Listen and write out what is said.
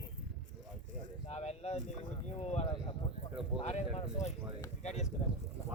ನಾವೆಲ್ಲ ನೀವು రికార్డ్ చేసుకున్నారు.